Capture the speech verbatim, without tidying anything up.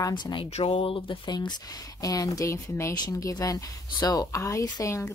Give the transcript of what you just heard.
And I draw all of the things and the information given. So I think.